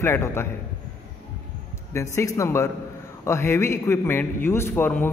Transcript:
Flat होता है। Then 6 number, a heavy equipment used for moving.